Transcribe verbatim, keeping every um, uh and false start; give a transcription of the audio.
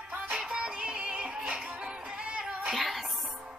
Yes.